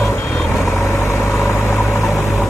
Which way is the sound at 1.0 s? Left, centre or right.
Left.